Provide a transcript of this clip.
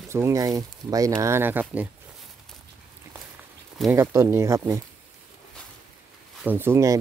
สูงใหญ่ใบหนานะครับนี่ เหมือนกับต้นนี้ครับนี่ ต้นสูงใหญ่